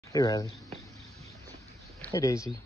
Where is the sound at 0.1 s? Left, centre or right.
Centre.